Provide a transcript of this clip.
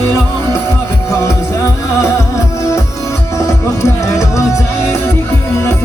ลงมาเป็นของฉัน ว่าแค่ดวงใจที่ขึ้นและ